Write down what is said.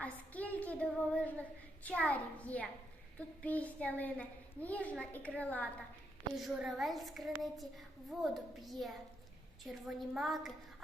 А скільки дивовижних чарів є! Тут пісня лине, ніжна і крилата, і журавель з криниці воду п'є. Червоні маки.